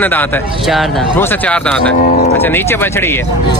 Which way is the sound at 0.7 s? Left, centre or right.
Centre.